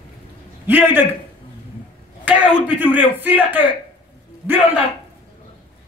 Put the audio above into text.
Lii ay dëgg. Xewewut bitim réew, fii la xewe, bureau Ndar.